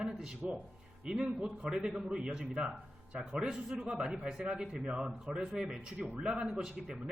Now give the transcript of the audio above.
뜻이고 이는 곧 거래대금으로 이어집니다. 자, 거래 수수료가 많이 발생하게 되면 거래소의 매출이 올라가는 것이기 때문에.